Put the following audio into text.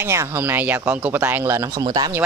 Nha, hôm nay vào con Kubota L5018 nha.